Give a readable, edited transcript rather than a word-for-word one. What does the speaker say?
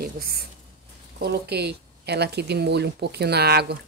Amigos, coloquei ela aqui de molho um pouquinho na água.